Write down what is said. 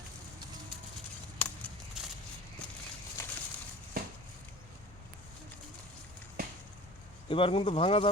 এবার কিন্তু ভাঙা যাবে।